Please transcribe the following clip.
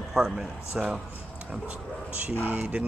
Apartment. So she didn't.